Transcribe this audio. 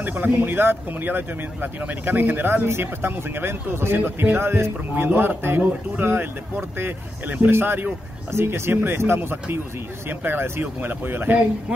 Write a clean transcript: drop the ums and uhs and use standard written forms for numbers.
Con la comunidad latinoamericana en general, siempre estamos en eventos, haciendo actividades, promoviendo arte, cultura, el deporte, el empresario, así que siempre estamos activos y siempre agradecidos con el apoyo de la gente.